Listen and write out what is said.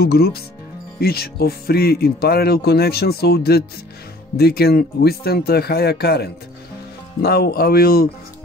Groups, each of three in parallel connection, so that they can withstand a higher current. Now I will